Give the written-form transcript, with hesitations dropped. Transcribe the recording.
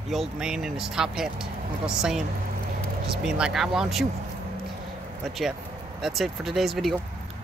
The old man in his top hat, Uncle Sam, just being like, I want you. But yeah, that's it for today's video.